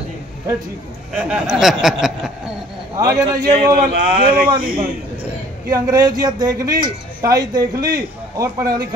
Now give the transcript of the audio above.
फिर ठीक है। आगे ना ये वो वाली बात है कि अंग्रेजियत देख ली, टाई देख ली और पढ़ा लिखा।